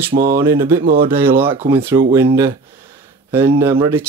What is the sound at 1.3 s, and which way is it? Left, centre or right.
Speech, centre.